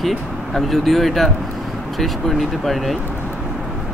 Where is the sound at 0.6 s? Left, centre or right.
Centre.